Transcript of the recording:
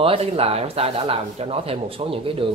Mới đó chính là MSI đã làm cho nó thêm một số những cái đường.